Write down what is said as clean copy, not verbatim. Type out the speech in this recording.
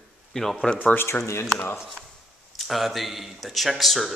You know, put it first, turn the engine off. The check service.